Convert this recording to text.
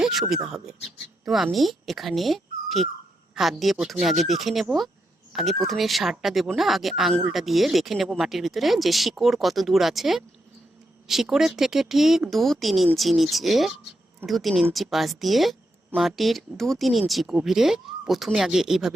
সুবিধা হবে। তো আমি এখানে ঠিক হাত দিয়ে প্রথমে আগে দেখে নেব। আগে প্রথমে সারটা দেবো না, আগে আঙুলটা দিয়ে দেখে নেব মাটির ভিতরে যে শিকড় কত দূর আছে। শিকড়ের থেকে ঠিক 2-3 ইঞ্চি নিচে, 2-3 ইঞ্চি পাশ দিয়ে মাটির 2-3 ইঞ্চি গভীরে প্রথমে আগে এইভাবে।